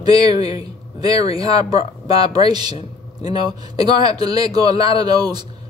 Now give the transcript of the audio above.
Very, very high vibration. You know, they're going to have to let go a lot of those.